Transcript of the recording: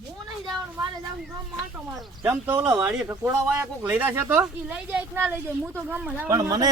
હું નહીં જવાનું, મારે જવાનું ગામમાં આંટો મારવા. ચમ તો ઓલા વાડીએ કકોડા વાયા કોક લઈ જશે તો? ઈ લઈ જાય કે ના લઈ જાય, હું તો ગામમાં જવાનું. પણ મને.